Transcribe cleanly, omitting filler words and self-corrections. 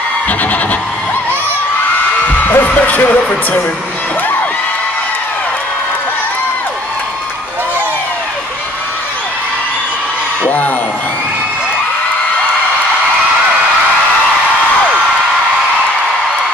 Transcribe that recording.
Everybody give it up for Timmy. Wow.